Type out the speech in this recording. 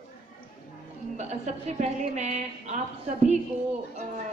सबसे पहले मैं आप सभी को।